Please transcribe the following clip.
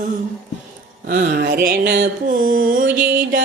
ആരണപൂജിത.